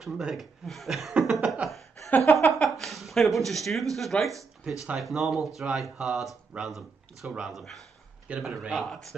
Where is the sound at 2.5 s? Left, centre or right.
Centre.